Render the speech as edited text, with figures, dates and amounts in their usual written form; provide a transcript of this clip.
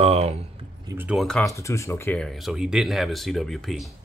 He was doing constitutional carrying, so he didn't have his CWP.